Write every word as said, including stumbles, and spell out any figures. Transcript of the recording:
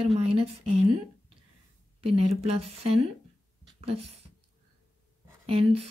Minus N, പിന്നെ ഒരു plus N plus N.